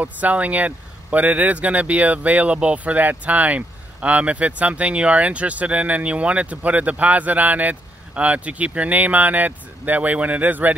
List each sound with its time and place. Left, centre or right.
0.0 s speech: right